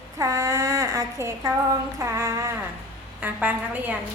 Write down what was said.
ค่ะโอเคเข้าห้องค่ะ อ่ะไปนักเรียน